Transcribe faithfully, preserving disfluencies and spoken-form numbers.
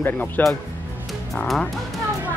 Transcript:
Đền Ngọc Sơn. Đó.